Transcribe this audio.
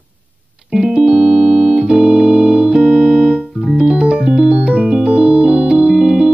(no speech)